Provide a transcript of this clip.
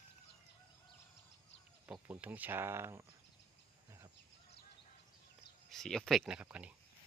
ปอกฝุ่นท้องช้าง นะครับ สีเอฟเฟกต์นะครับคันนี้